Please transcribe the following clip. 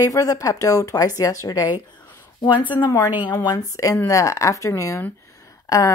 Gave her the Pepto twice yesterday, once in the morning and once in the afternoon.